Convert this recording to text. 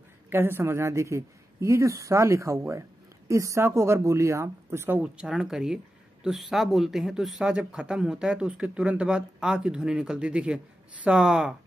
कैसे समझना है, देखिए ये जो सा लिखा हुआ है, इस सा को अगर बोलिए आप, उसका उच्चारण करिए तो सा बोलते हैं तो सा जब खत्म होता है तो उसके तुरंत बाद आ की ध्वनि निकलती है। देखिए सा।